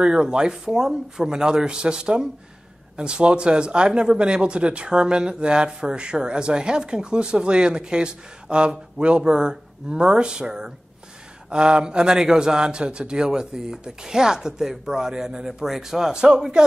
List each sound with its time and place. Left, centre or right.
0.0 s speech: centre